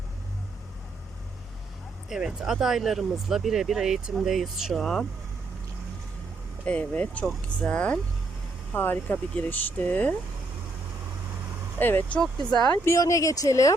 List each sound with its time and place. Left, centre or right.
2.0 s speech: centre
6.7 s speech: centre
11.8 s speech: left
12.8 s speech: left